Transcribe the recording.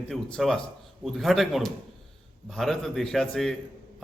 उत्सवास उद्घाटक म्हणून भारत देशाचे.